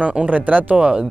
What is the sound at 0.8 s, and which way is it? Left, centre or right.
Speech, right.